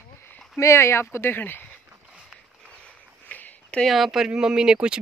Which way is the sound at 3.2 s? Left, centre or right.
Left.